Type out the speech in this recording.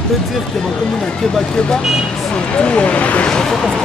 Peut dire que bakomi na keba keba, surtout.